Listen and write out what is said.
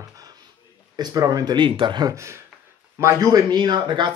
E spero ovviamente l'Inter. Ma Juve e Milan, ragazzi.